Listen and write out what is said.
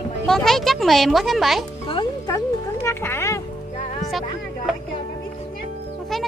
Con thấy chắc mềm quá thế bảy. Cứng cứng cứng ngắc hả? Sao? Con thấy nó.